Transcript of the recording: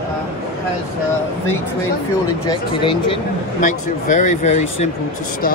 Has a V-twin fuel injected engine, makes it very, very simple to start.